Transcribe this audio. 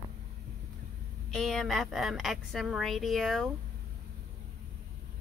AM, FM, XM radio.